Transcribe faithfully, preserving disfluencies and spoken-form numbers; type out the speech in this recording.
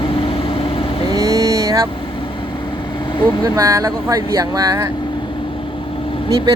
นี่ครับ อุ้มขึ้นมาแล้วก็ค่อยเหวี่ยงมาฮะ นี่เป็น